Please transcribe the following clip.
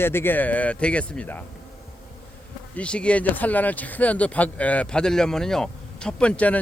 되겠습니다. 이 시기에 이제 산란을 최대한 더 받으려면은요, 첫 번째는.